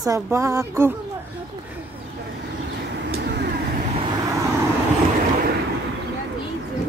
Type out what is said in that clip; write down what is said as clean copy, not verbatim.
Собаку.